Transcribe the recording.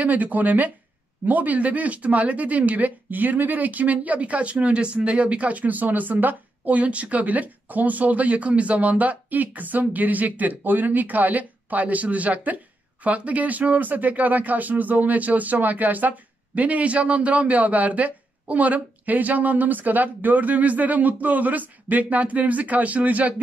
Demedi Konami. Mobilde büyük ihtimalle dediğim gibi 21 Ekim'in ya birkaç gün öncesinde ya birkaç gün sonrasında oyun çıkabilir. Konsolda yakın bir zamanda ilk kısım gelecektir. Oyunun ilk hali paylaşılacaktır. Farklı gelişme olursa tekrardan karşınızda olmaya çalışacağım arkadaşlar. Beni heyecanlandıran bir haberdi. Umarım heyecanlandığımız kadar gördüğümüzde de mutlu oluruz. Beklentilerimizi karşılayacak.